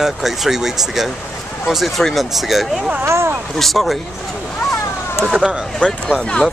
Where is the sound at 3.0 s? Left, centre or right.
Right.